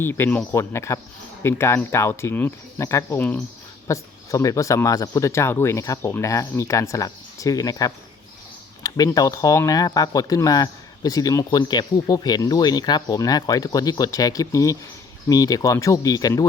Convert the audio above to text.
ที่เป็นมงคลนะครับ เป็นการกล่าวถึงนะครับองค์พระสมเด็จพระสัมมาสัมพุทธเจ้าด้วยนะครับผมนะฮะมีการสลักชื่อนะครับ เป็นเต่าทองนะฮะปรากฏขึ้นมาเป็นสิริมงคลแก่ผู้พบเห็นด้วยนะครับผมนะฮะขอให้ทุกคนที่กดแชร์คลิปนี้ มีแต่ความโชคดีกันด้วย